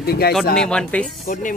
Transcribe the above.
Bigay Code name One Piece. Code name.